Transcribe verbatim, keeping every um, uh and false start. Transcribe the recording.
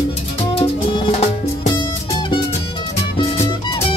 (no speech)